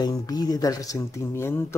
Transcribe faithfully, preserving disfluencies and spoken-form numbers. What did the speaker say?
Envidia y del resentimiento.